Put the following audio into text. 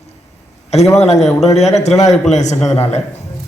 அதிகமாக நாங்கள் உடனடியாக திறனாய்வுக்குள்ளே சென்றதுனால.